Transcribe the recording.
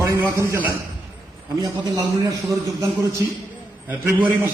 বাড়ি নোয়াখালী জেলায়। আমি আপনাদের লালমনিরহাট সদরে যোগদান করেছি ফেব্রুয়ারি মাসে।